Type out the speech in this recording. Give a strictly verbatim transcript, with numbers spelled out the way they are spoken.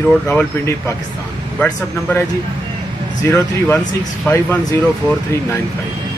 Road, Rawalpindi, Pakistan. WhatsApp number है जी zero three one six five one zero four three nine five.